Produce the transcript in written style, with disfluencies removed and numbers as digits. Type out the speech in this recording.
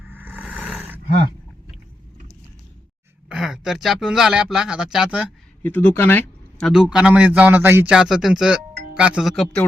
हा, तर चहा पिऊन झालाय आपला. आता चहाचं इथं दुकान आहे, त्या दुकानामध्ये जाऊन आता ही चहाचं त्यांचं काचाचं कप तेवढं.